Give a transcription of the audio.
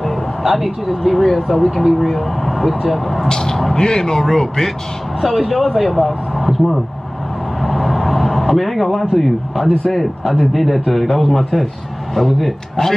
I need you to just be real so we can be real with each other. You ain't no real bitch. So it's yours or your boss? It's mine. I mean, I ain't gonna lie to you. I just said, I just did that to, that was my test. That was it.